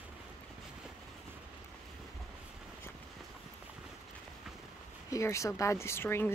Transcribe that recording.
You're so bad destroying.